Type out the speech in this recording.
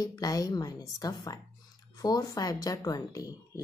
Multiply minus का 5, 4 5 जा 20।